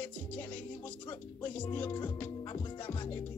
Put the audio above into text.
Cannon, he was crip, but he still crip. I bust down my AP.